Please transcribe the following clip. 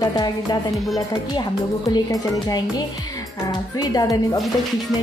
दादा ने बोला था कि हम लोगों को लेकर चले जाएंगे। फिर दादा ने अभी तक फिक्स नहीं।